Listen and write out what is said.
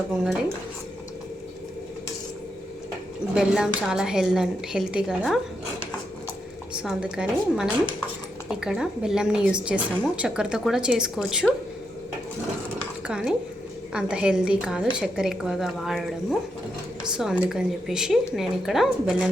పొంగలి. బెల్లం చాలా హెల్తీ కదా, సో అందుకని మనం ఇక్కడ బెల్లంని యూస్ చేస్తాము. చక్కెరతో కూడా చేసుకోవచ్చు, కానీ అంత హెల్తీ కాదు చక్కెర ఎక్కువగా వాడడము. సో అందుకని చెప్పేసి నేను ఇక్కడ బెల్లం.